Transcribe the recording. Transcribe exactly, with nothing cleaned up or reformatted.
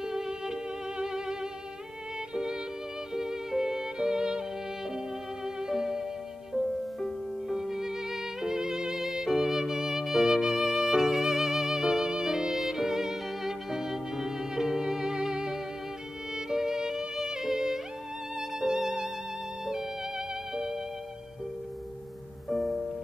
(no speech)